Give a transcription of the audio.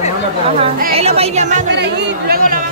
Ajá. Él lo va a ir llamando. Luego lo van.